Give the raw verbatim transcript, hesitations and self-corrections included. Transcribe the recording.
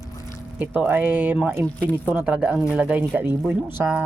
Ito ay mga infinito na talaga ang nilagay ni Kabiboy, no, sa